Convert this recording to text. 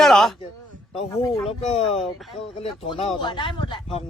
เหรอ เต้าหู้แล้วก็เขาเรียกถั่วเน่า ได้หมดแหละ ผัก